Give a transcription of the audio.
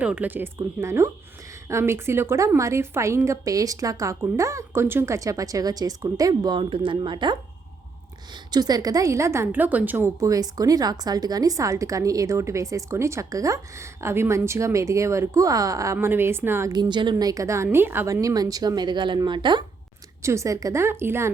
రోట్లో చేసుకుంటున్నాను. మిక్సీలో కూడా మరీ ఫైన్గా పేస్ట్లా కాకుండా కొంచెం కచ్చాపచ్చాగా చేసుకుంటే బాగుంటుందన్నమాట. చూసారు కదా, ఇలా దాంట్లో కొంచెం ఉప్పు వేసుకొని రాక్ సాల్ట్ కానీ సాల్ట్ కానీ ఏదో ఒకటి వేసేసుకొని చక్కగా అవి మంచిగా మెదిగే వరకు మనం వేసిన గింజలు ఉన్నాయి కదా అన్నీ అవన్నీ మంచిగా మెదగాలన్నమాట. చూసారు కదా, ఇలా.